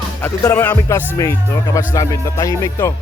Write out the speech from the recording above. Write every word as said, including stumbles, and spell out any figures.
At ito naman aming classmate, no, kabatch namin, natahimik to.